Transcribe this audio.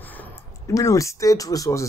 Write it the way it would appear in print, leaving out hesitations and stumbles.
Even with state resources.